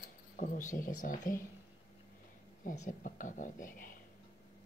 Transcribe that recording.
Crochet के साथ ही ऐसे पक्का कर देंगे।